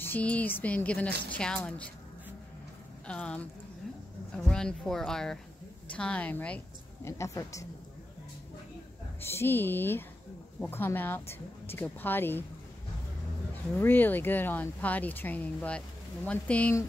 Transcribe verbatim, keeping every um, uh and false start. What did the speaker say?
She's been giving us a challenge, um, a run for our time, right? And effort. She will come out to go potty. Really good on potty training, but the one thing